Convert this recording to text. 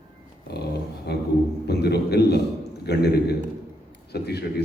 ಹಾಗೂ ಬಂದಿರೋ ಎಲ್ಲ ಗಣ್ಯರಿಗೆ, ಸತೀಶ್ ರೆಡ್ಡಿ.